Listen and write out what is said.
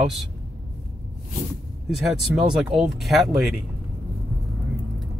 His hat smells like old cat lady.